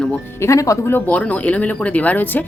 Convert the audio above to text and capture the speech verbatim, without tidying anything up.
নেব। এখানে কতগুলো বর্ণ এলোমেলো করে দেওয়া রয়েছে।